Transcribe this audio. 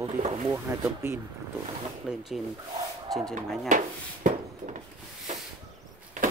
Tôi thì có mua hai tấm pin, tôi lắp lên trên mái nhà.